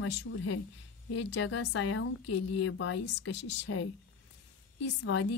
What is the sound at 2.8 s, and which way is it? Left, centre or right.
Speech, left.